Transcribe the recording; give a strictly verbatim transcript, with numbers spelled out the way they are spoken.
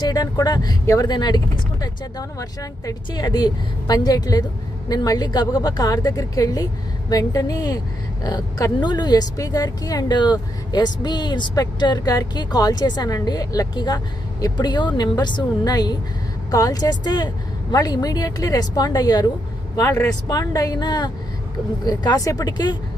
చేయడానికి కూడా ఎవరిదైనా అడిగి తీసుకుంటే వచ్చేద్దామని వర్షానికి తడిచి అది పని చేయట్లేదు. నేను మళ్ళీ గబగబా కార్ దగ్గరికి వెళ్ళి వెంటనే ఆ, కర్నూలు ఎస్పీ గారికి and SB inspector గారికి కాల్ చేశానండి. లక్కీగా ఎప్పుడో నెంబర్స్ ఉన్నాయి. కాల్ చేస్తే వాళ్ళు ఇమీడియట్లీ రెస్పాండ్ అయ్యారు. వాళ్ళు రెస్పాండ్ అయిన కాసేపటికే.